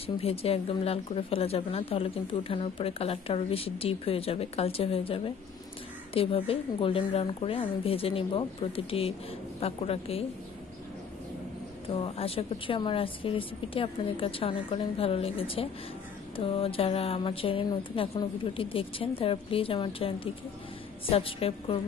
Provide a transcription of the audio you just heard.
ভেজে একদম লাল করে ফেলা যাবে না, তাহলে কিন্তু উঠানোর পরে কালারটা আরও বেশি ডিপ হয়ে যাবে, কালচে হয়ে যাবে। তো এভাবে গোল্ডেন ব্রাউন করে আমি ভেজে নিব প্রতিটি পাকোড়াকেই। তো আশা করছি আমার আজকের রেসিপিটি আপনাদের কাছে অনেক অনেক ভালো লেগেছে। তো যারা আমার চ্যানেলে নতুন এখনও ভিডিওটি দেখছেন তারা প্লিজ আমার চ্যানেলটিকে সাবস্ক্রাইব করবেন।